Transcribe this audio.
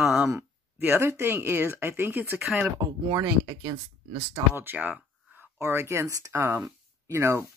The other thing is, I think it's a kind of a warning against nostalgia or against, you know,